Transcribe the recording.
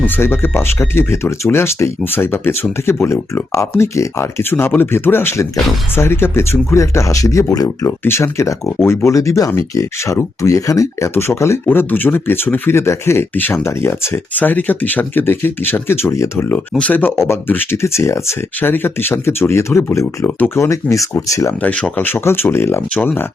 নুসাইবাকে পাশ কাটিয়ে ভেতরে চলে আসতেই নুসাইবা পেছন থেকে বলে উঠল, আপনি কে? আর কিছু না বলে ভেতরে আসলেন কেন? সাহেরিকা পেছন ঘুরে একটা হাসি দিয়ে বলে উঠল, তিশানকে ডাকো, ওই বলে দিবে আমি কে। শাহরুখ, তুই এখানে এত সকালে? ওরা দুজনে পেছনে ফিরে দেখে তিশান দাঁড়িয়ে আছে। সাহেরিকা তিশানকে দেখে তিশানকে জড়িয়ে ধরলো। নুসাইবা অবাক দৃষ্টিতে চেয়ে আছে। সাহেরিকা তিশানকে জড়িয়ে ধরে বলে উঠল, তোকে অনেক মিস করছিলাম, তাই সকাল সকাল চলে এলাম, চল না।